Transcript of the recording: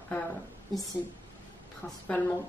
Ici, principalement.